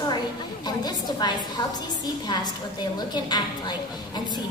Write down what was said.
Story, and this device helps you see past what they look and act like and see.